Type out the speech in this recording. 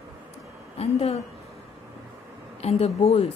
And the bowls.